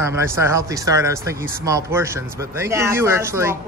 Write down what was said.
And I saw Healthy Start, I was thinking small portions, but they give you actually.